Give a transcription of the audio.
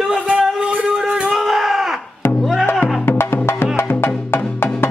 ほら。